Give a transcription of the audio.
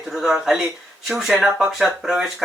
नेतृत्वाखाली शिवसेना पक्षात प्रवेश.